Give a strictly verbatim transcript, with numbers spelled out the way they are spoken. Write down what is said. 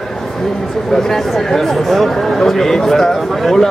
Gracias. Gracias. Antonio, ¿cómo estás? Hola.